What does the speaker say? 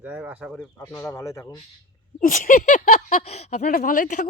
যাই হোক, আশা করি আপনারা ভালোই থাকুন। আপনারা ভালোই থাকুন।